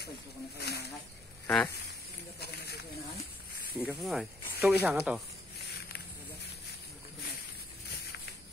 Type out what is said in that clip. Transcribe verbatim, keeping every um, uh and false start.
Ha? Hindi ko na eh. Itong isa nga to.